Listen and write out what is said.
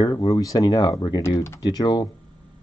What are we sending out? We're going to do digital.